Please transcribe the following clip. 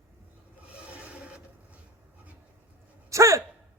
차렷!